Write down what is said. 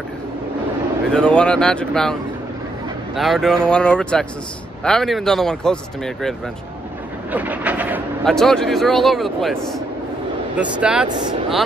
We did the one at Magic Mountain. Now we're doing the one at Over Texas. I haven't even done the one closest to me at Great Adventure. I told you these are all over the place. The stats,